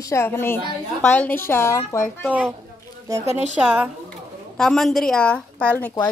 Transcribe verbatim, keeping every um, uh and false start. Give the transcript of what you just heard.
Siya kani pile ni siya kwarto. Then kani siya taman diri ah, pile ni kwarto.